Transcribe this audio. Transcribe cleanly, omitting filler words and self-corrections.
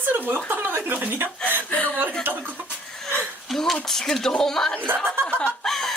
스스로 모욕당하는 거 아니야? 내가 뭘 했다고? 너 지금 너무 많아.